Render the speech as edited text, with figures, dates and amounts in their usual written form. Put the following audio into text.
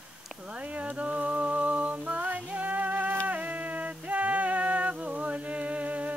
Лайдо.